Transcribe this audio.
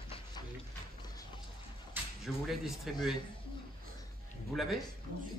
Je vous l'ai distribué. Vous l'avez?